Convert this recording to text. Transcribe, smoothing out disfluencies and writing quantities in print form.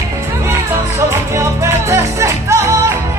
Y tan solo me apetece estar.